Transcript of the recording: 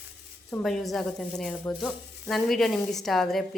ತುಂಬ ಯೂಸ್ ಆಗುತ್ತೆ ಅಂತಲೇ ಹೇಳ್ಬೋದು. ನನ್ನ ವೀಡಿಯೋ ನಿಮ್ಗೆ ಇಷ್ಟ ಆದರೆ.